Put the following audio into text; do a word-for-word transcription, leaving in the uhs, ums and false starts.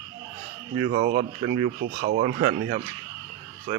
วิวเขาก็เป็นวิวภูเขาเหมือนนี่ครับ สวย